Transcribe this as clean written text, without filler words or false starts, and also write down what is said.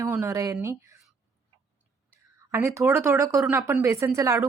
होणार आहे यांनी. आणि थोडं थोडं करून आपण बेसनचे लाडू.